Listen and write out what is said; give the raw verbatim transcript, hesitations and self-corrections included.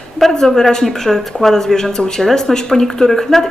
Bardzo wyraźnie przedkłada zwierzęcą cielesność po niektórych nad.